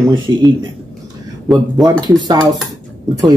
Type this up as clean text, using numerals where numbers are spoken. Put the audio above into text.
When she eating it. With barbecue sauce between.